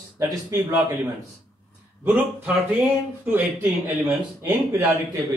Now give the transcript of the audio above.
that is P block elements. Group 13 to 18 elements in periodic table.